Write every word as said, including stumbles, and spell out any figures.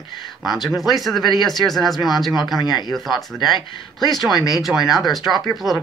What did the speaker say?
Lounging with Lisa, the video series that has me lounging while coming at you with thoughts of the day. Please join me, join others, drop your political